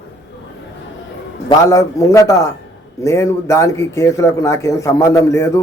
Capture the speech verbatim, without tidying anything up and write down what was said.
వాళ్ళ ముంగట నేను దానికి కేసులకు నాకేం సంబంధం లేదు.